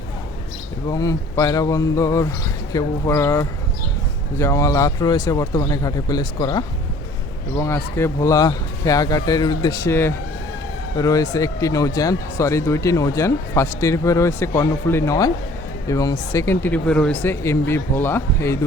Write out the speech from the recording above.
এবং পায়রা বন্দর খেপুপাড়ার জামাল 8 রয়েছে বর্তমানে ঘাটে প্লেস করা। এবং আজকে ভোলা খেয়াঘাটের উদ্দেশ্যে রয়েছে একটি নৌযান, সরি দুইটি নৌযান। ফার্স্ট ট্রিপে রয়েছে কর্ণফুলী 9 এবং সেকেন্ড ট্রিপে রয়েছে এমবি ভোলা। এই।